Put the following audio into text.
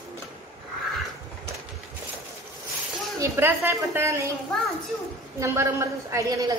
ये ब्रश है, पता नहीं नंबर वंबर आइडिया नहीं लगा।